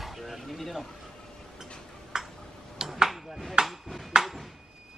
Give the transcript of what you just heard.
Ini dong.